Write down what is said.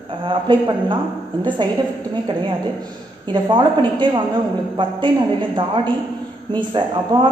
Apply பண்ணலாம். எந்த side எஃபெக்ட்டுமே கிடையாது. இதை ஃபாலோ பண்ணிக்கிட்டே வாங்க. உங்களுக்கு 10 நாளையில் தாடி மீசை அபார.